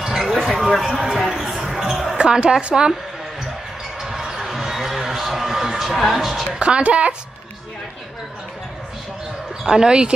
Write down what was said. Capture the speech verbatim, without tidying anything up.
I wish I could wear contacts. Contacts, Mom? Huh? Contacts? Yeah, I can't wear contacts. I know you can.